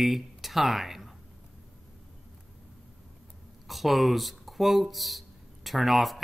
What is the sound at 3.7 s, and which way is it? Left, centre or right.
Speech, centre.